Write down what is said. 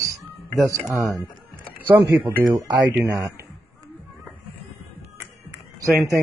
this on. Some people do, I do not. Same thing.